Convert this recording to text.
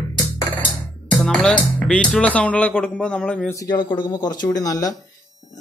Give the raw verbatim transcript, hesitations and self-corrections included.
ഇപ്പം നമ്മൾ ബീറ്റുള്ള സൗണ്ടുകളൊക്കെ കൊടുക്കുമ്പോൾ, നമ്മൾ മ്യൂസിക്കുകളൊക്കെ കൊടുക്കുമ്പോൾ കുറച്ചുകൂടി നല്ല